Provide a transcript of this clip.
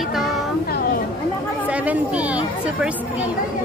Ito, 7D Super Screen.